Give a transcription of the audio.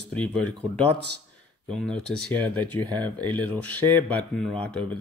Three vertical dots. You'll notice here that you have a little share button right over